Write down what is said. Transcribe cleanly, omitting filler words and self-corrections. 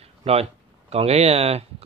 Rồi còn cái.